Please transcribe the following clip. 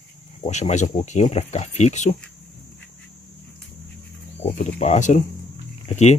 Coxa mais um pouquinho para ficar fixo. O corpo do pássaro. Aqui.